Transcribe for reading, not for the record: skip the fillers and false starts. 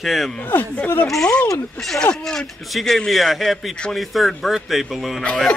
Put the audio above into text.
Kim. With a balloon. She gave me a happy 23rd birthday balloon, I'll have